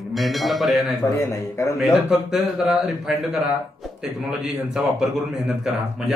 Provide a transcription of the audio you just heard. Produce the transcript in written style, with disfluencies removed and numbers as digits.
मेहनतला पर्याय नाही. पर्याय नाही, कारण मेहनत फक्त जरा रिफाईंड करा, टेक्नॉलॉजी ह्यांचा वापर करून मेहनत करा, म्हणजे.